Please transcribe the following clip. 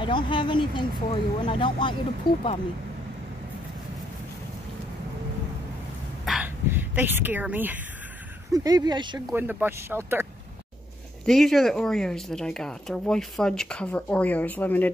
I don't have anything for you, and I don't want you to poop on me. They scare me. Maybe I should go in the bus shelter. These are the Oreos that I got. They're white fudge cover Oreos, limited